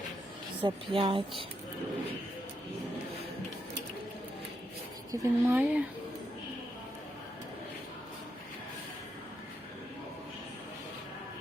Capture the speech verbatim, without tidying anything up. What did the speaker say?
За п'ять. Скільки він має?